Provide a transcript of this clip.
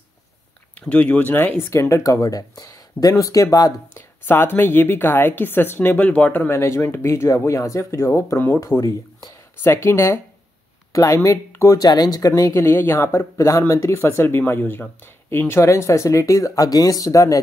जो योजना है इसके अंडर कवर्ड है। Then उसके बाद साथ में ये भी कहा है कि sustainable water management भी जो है वो यहाँ से जो है वो प्रमोट हो रही है। सेकंड है क्लाइमेट को चैलेंज करने के लिए यहाँ पर प्रधानमंत्री फसल बीमा योजना, insurance facilities against the